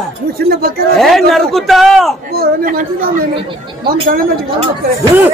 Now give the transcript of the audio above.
నువ్వు చిన్న పక్కన ఏ నరుకుతా. మంచిదా నేను.